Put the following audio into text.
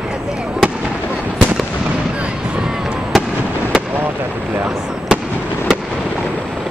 Oh, dat is lekker.